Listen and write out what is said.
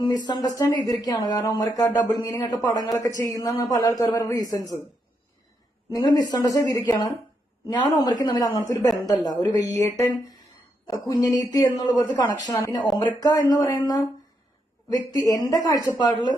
Misunderstand ചെയ്തിരിക്കുകയാണ്. കാരണം ഒമർക്ക double meaning ആയിട്ട് പടങ്ങളൊക്കെ ചെയ്യുന്ന പല ആൾക്കാർ പറയുന്ന റീസൺസ് നിങ്ങൾ മിസ്അണ്ടർസ്റ്റാൻഡ് ചെയ്തിരിക്കുകയാണ്. ഞാൻ ഒമർക്കും തമ്മിൽ അങ്ങനത്തെ ഒരു ബന്ധമല്ല. ഒരു വലിയേട്ടൻ കുഞ്ഞനീത്തി എന്നുള്ള പോലത്തെ കണക്ഷനാണ്. പിന്നെ ഒമർക്ക എന്ന് പറയുന്ന വ്യക്തി എന്റെ കാഴ്ചപ്പാടിൽ